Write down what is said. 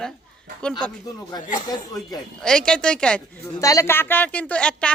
কোন পক্ষে? এই কাইত ওই কাইত। তাহলে কাকার কিন্তু একটা।